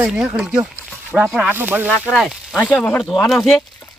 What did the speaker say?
નીકળી ગયો. પણ આટલું બળ ના કરાય. આ ક્યાં વહણ ધોવાનો છે?